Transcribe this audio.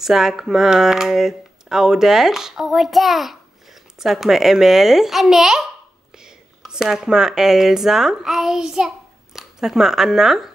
Sag mal Audet. Audet. Sag mal Emel. Emel. Sag mal Elsa. Elsa. Sag mal Anna.